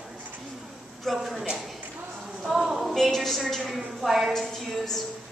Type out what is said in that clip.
Broke her neck. Oh. Major surgery required to fuse.